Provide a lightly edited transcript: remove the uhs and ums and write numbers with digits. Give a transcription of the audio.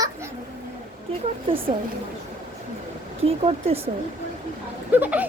কি করতেছো? কি করতেছো?